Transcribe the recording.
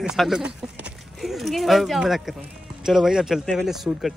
सालों मजाक कर रहा हूँ। चलो भाई अब चलते हैं, पहले शूट करते।